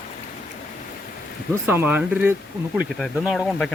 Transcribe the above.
ഇത് സമാനായിട്ടൊരു ഒന്ന് കുളിക്കട്ടെ. ഇതൊന്നും അവിടെ കൊണ്ടേക്കണം.